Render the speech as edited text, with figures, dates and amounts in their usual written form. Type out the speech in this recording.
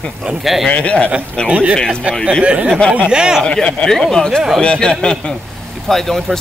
Okay. Yeah, the OnlyFans money, dude. Oh yeah. You get big bucks, bro. You kidding me? You're probably the only person.